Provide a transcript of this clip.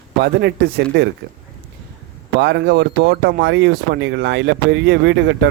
18 send இருக்குது. பாருங்கள், ஒரு தோட்டம் மாதிரி யூஸ் பண்ணிக்கலாம். இல்லை பெரிய வீடு கட்ட.